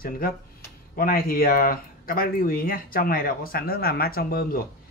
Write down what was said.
Chân gấp. Con này thì các bác lưu ý nhé, trong này đã có sẵn nước làm mát trong bơm rồi.